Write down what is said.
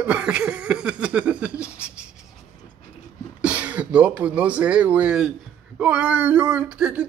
No, pues no sé, güey. Ay, ay, ay, ¿qué?